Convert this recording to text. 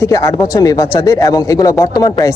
থেকে 8 বছর মেয়ে বাচ্চাদের এবং এগুলো বর্তমান প্রাইস।